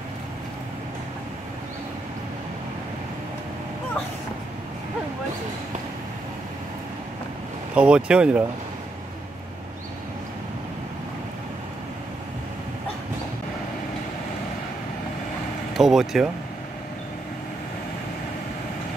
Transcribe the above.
더 버텨, 아니라. 더 버텨.